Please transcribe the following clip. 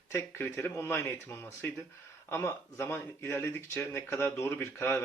Tek kriterim online eğitim olmasıydı. Ama zaman ilerledikçe ne kadar doğru bir karar